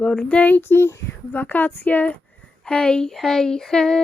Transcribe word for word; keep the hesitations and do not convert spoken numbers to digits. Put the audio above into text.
Bordejki, wakacje, hej, hej, hej.